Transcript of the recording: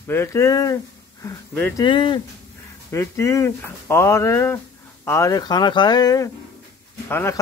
बेटी बेटी बेटी, और खाना खाए, खाना।